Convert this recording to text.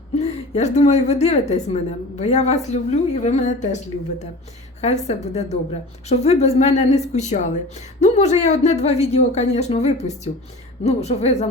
Я ж думаю, ви дивитесь мене, бо я вас люблю і ви мене теж любите. Хай все буде добре, щоб ви без мене не скучали. Ну, може, я одне-два відео, звісно, випустю. Ну, щоб ви за